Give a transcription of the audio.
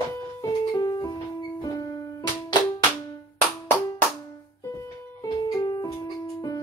(no speech)